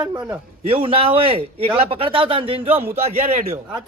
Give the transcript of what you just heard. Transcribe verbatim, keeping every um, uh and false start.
મને. એવું ના હોય, એકલા પકડતા આવતા ને જઈને જો, હું તો આ ઘેર રેડ્યો. આ.